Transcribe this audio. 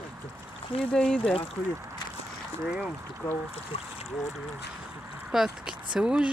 Ide, ide. Ovako lijepo. Sve imam tu kao opet vodu. Patkice.